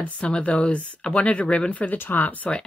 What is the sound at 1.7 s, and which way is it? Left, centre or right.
Speech, left.